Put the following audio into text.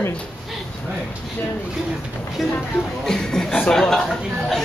So what?